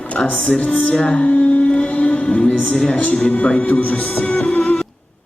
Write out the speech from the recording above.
А серця незрячі від байдужості.